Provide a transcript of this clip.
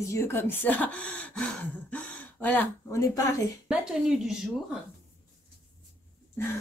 Yeux comme ça. Voilà, on est paré. Ma tenue du jour.